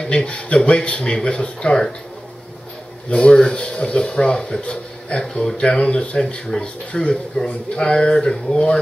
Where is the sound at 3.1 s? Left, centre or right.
Left.